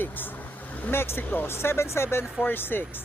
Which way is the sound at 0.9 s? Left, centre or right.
Left.